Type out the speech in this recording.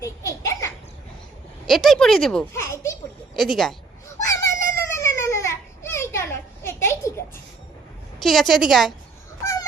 এটা না। এটাই পরিয়ে দেবো। হ্যাঁ, এটাই পরিয়ে। এদিকে আয়। ও মা, না না না না না না না, এইটা নয়, এটাই ঠিক আছে। ঠিক আছে, এদিকে আয়। ও।